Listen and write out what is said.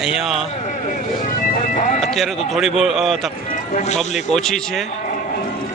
અહીંયા અત્યારે તો થોડી બહુ પબ્લિક ઓછી છે.